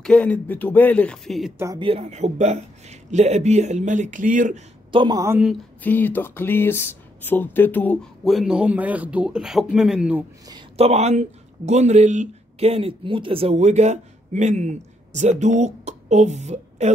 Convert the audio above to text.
كانت بتبالغ في التعبير عن حبها لأبيها الملك لير، طمعا في تقليص سلطته وإن هم ياخدوا الحكم منه. طبعا جونريل كانت متزوجة من the Duke of.